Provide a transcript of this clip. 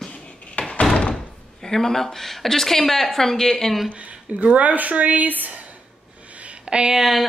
You hear my mouth? I just came back from getting groceries, and